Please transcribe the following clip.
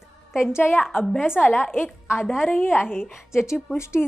त्यांच्या या अभ्यासाला एक आधारही आहे, ज्याची पुष्टी.